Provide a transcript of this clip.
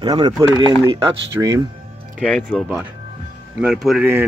And I'm going to put it in the upstream. Okay, it's a little bud. I'm going to put it in.